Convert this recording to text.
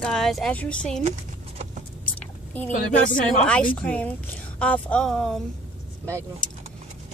Guys, as you see, eating this new ice cream off Magnum.